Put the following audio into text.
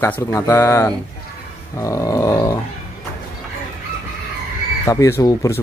Kasrut ngaten. Oh. Tapi ya subur.